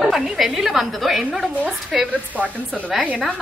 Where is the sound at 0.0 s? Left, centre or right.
Centre.